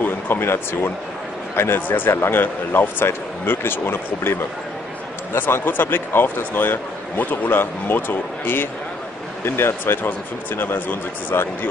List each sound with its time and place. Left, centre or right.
0.0 s a man's voice: left